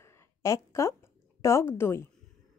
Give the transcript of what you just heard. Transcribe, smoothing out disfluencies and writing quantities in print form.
1 cup টক দই।